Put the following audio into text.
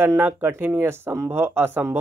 करना कठिन या संभव असंभव।